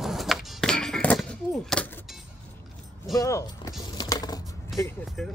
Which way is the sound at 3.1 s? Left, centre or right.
Centre.